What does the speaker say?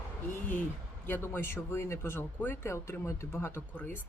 І я думаю, що ви не пожалкуєте, отримуєте багато корисного.